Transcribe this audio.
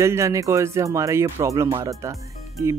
जल जाने की वजह से हमारा ये प्रॉब्लम आ रहा था कि।